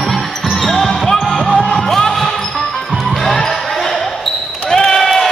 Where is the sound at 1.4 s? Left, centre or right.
Left.